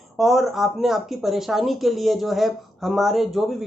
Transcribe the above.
और आपने आपकी परेशानी के लिए जो है हमारे जो भी।